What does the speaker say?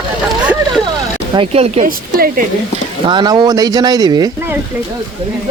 ಹಾಂ, ಕೇಳಿ ಕೇಳಿ. ಎಷ್ಟು ಪ್ಲೇಟ್ ಇದೆ? ಹಾಂ, ನಾವು ಒಂದು ಐದು ಜನ ಇದ್ದೀವಿ. ಎರಡು ಪ್ಲೇಟ್.